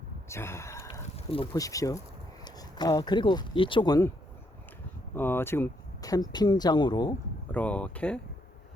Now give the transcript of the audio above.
자, 한번 보십시오. 그리고 이쪽은 지금 캠핑장으로 이렇게.